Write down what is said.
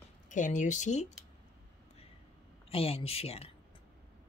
Can you see? Ayan siya.